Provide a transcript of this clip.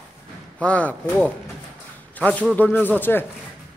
봐, 보고. 좌측으로 돌면서 잽.